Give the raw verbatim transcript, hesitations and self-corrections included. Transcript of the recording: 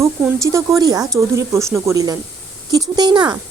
কুঞ্চিত করিয়া চৌধুরী প্রশ্ন করিলেন, কিছুতেই না?